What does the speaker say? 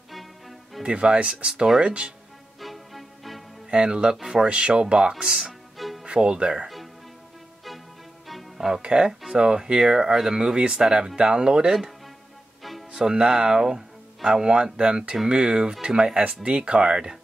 Device storage and look for Showbox folder. Okay, so here are the movies that I've downloaded. So now I want them to move to my SD card.